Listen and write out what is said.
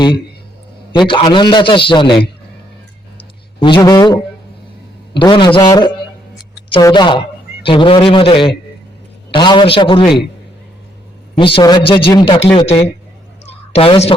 एक आनंदाचा क्षण आहे. विजूभाऊ, 2014 फेब्रुवारीमध्ये 10 वर्षापूर्वी मी स्वराज्य जिम टाकली होती. त्यावेळेस.